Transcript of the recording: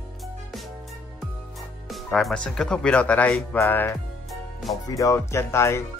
Rồi mình xin kết thúc video tại đây và một video trên tay.